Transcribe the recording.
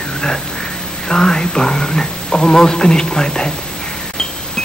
To the thigh bone. Almost finished, my pet.